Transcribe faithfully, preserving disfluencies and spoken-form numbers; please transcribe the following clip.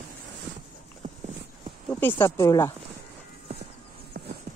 Du bist der Böller.